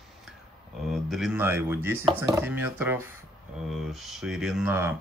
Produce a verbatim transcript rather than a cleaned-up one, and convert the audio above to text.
Длина его десять сантиметров, ширина.